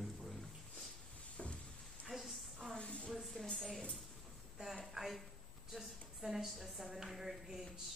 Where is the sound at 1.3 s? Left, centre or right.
Left.